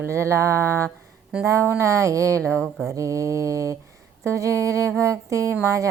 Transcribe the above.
तुझला धावून ये लवकरी. तुझी रे भक्ती माझ्या.